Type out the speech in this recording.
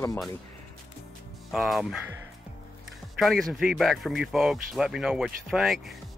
Of money. Trying to get some feedback from you folks. Let me know what you think.